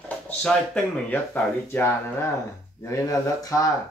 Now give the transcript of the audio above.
Saib teeb meem yuav tawm li cas no na. Yog li no lawv qha.